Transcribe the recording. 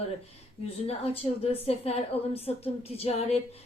Yüzüne açıldı. Sefer, alım, satım, ticaret.